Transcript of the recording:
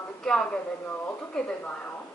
늦게 하게 되면 어떻게 되나요?